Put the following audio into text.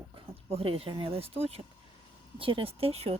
От погрижений листочок через те, що